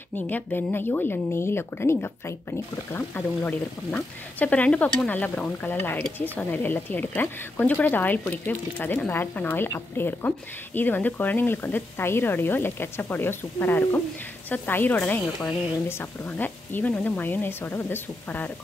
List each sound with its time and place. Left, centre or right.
0.3 s speech: left